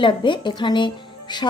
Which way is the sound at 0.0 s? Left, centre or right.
Centre.